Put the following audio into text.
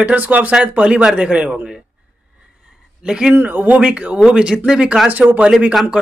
Actors को आप शायद पहली बार देख रहे होंगे, लेकिन वो भी जितने भी कास्ट है वो पहले भी काम कर।